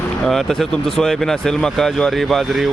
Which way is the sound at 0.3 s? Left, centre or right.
Centre.